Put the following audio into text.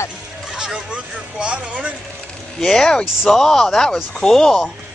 Did you show Ruth your quad on it? Yeah, we saw. That was cool.